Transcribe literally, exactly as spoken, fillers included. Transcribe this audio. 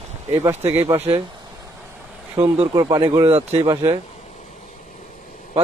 এই পাশ থেকে এই পাশে সুন্দর করে পানি গড়ে যাচ্ছে এই পাশে।